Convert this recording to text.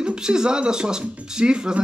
E não precisar das suas cifras, né?